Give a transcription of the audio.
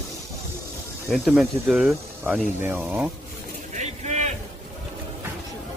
멘트멘트들 많이 있네요.